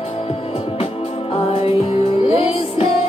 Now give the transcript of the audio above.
Are you listening?